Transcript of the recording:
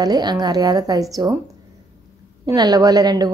അങ്ങ് അറിയാതെ കഴിച്ചു പോകും. ഇനി നല്ലപോലെ രണ്ടും.